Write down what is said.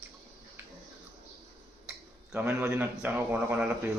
कमेंटमध्ये नक्की सांगा कोणाकोणाला पेरू.